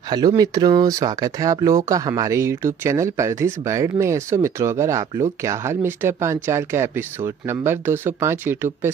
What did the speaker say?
Hello मित्रों, स्वागत है आप लोगों का हमारे YouTube channel Pardhi's bird में। सो मित्रों, अगर आप लोग क्या हाल मिस्टर पांचाल का episode number 205 YouTube पे।